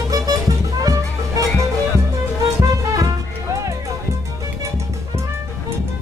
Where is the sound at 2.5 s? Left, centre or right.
Right.